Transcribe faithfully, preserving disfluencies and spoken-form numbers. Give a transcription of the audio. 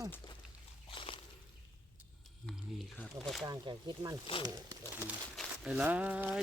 นี่ครับ ก็ไปกลางแกคิดมันคู่ หลาย